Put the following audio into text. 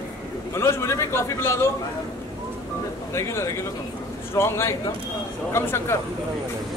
मनोज, मुझे भी कॉफी पिला दो। Regular regular coffee, strong है एकदम, कम शक्कर।